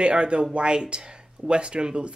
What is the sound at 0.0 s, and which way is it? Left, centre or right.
Speech, right.